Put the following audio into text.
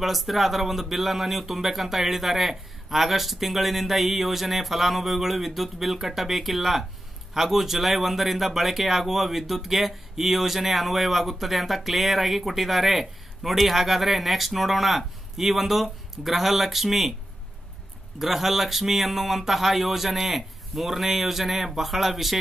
ಬಳಸ್ತೀರಾ ಅದರ ಒಂದು ಬಿಲ್ಲನ್ನು ನೀವು ತುಂಬಬೇಕಂತ ಹೇಳಿದ್ದಾರೆ. ಆಗಸ್ಟ್ ತಿಂಗಳಿನಿಂದ ಈ ಯೋಜನೆ ಫಲಾನುಭವಿಗಳು ವಿದ್ಯುತ್ ಬಿಲ್ ಕಟ್ಟಬೇಕಿಲ್ಲ ಹಾಗೂ ಜುಲೈ 1ರಿಂದ ಬಳಕೆಯಾಗುವ ವಿದ್ಯುತ್ಗೆ ಈ ಯೋಜನೆ ಅನ್ವಯವಾಗುತ್ತದೆ ಅಂತ ಕ್ಲಿಯರ್ ಆಗಿ ಕೊಟ್ಟಿದ್ದಾರೆ ನೋಡಿ. ಹಾಗಾದ್ರೆ ನೆಕ್ಸ್ಟ್ ನೋಡೋಣ. ಈ ಒಂದು ಗೃಹಲಕ್ಷ್ಮಿ ಎನ್ನುವಂತಹ ಯೋಜನೆ, ಮೂರನೇ ಯೋಜನೆ ಬಹಳ ವಿಶೇಷ.